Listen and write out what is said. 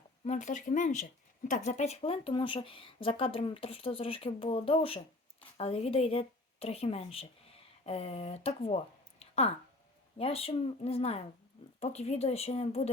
Може, трошки менше. Ну так, за 5 хвилин, тому що за кадром трошки було довше, але відео йде трохи менше. Так во. А, я ще не знаю, поки відео ще не буде.